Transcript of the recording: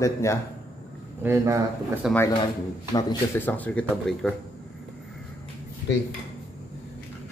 Niya. Ngayon na pagkasamahin lang natin siya sa isang circuit breaker. Okay.